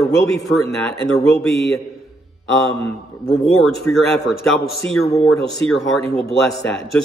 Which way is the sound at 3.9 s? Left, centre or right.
Left.